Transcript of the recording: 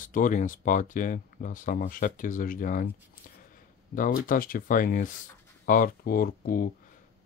Istorie în spate, da seama, 70 de ani. Dar uitați ce fain e artwork-ul.